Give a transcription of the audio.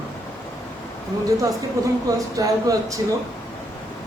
এবং যেহেতু আজকে প্রথম class, trial class ছিল।